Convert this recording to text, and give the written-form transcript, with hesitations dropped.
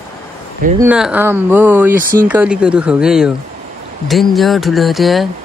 हेर्न आम्बो, यो सिङ्कौलीको रुख हो क्या यो, डेन्जर ठुलो हो त्यो।